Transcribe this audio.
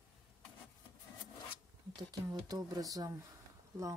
Вот таким вот образом.